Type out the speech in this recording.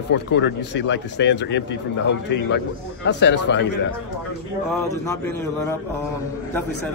Fourth quarter, and you see like the stands are empty from the home team. Like, how satisfying is that? Just not being able to let up. Definitely set